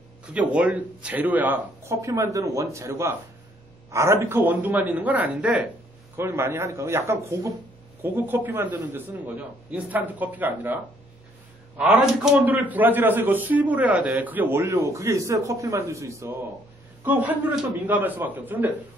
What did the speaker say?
그게 원 재료야. 커피 만드는 원 재료가 아라비카 원두만 있는 건 아닌데 그걸 많이 하니까 약간 고급 커피 만드는 데 쓰는 거죠. 인스턴트 커피가 아니라. 아라비카 원두를 브라질에서 이거 수입을 해야 돼. 그게 원료. 그게 있어야 커피 만들 수 있어. 그 환율에 또 민감할 수밖에 없어. 근데